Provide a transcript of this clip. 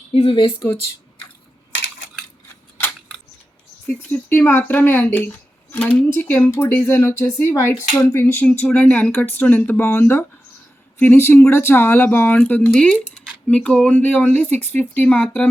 ఇవి వేసుకోవచ్చు. 650 మాత్రమే అండి. మంచి కెంపు డిజైన్ వచ్చేసి white stone finishing చూడండి. అన్కట్ స్టోన్ ఎంత బాగుందో, ఫినిషింగ్ కూడా చాలా బాగుంటుంది. మీకు ఓన్లీ 650 మాత్రమే.